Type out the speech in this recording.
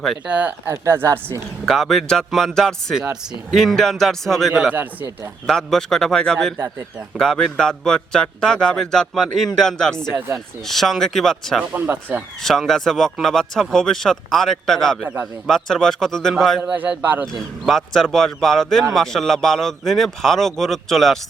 ভাই? এটা একটা জার্সি। গাভীর জাতমান jersey. Jersey. Indian jersey হবে এগুলা। জার্সি এটা। দাঁত বয়স কয়টা ভাই গাভীর? চার দাঁত এটা। গাভীর দাঁত বয়স চারটা, গাভীর জাতমান Indian jersey. India jersey. সঙ্গে কি বাচ্চা? বকন বাচ্চা। সঙ্গে আছে বকনা বাচ্চা, ভবিষ্যৎ আরেকটা গাভী। গাভী। বাচ্চার বয়স কতদিন ভাই? বাচ্চার বয়স আজ 12 দিন। বাচ্চার বয়স 12 দিন। 12 দিন। মাশাআল্লাহ, 12 দিনে ভালো গ্রোথ চলে আসছে।